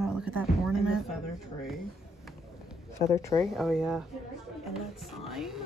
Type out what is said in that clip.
Oh, look at that ornament. And the feather tree. Feather tree? Oh, yeah. And that sign.